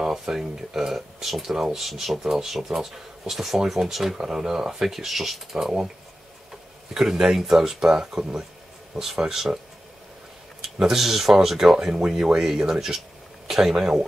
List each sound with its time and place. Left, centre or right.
0.0 s speech: centre
7.0 s speech: centre
10.6 s speech: centre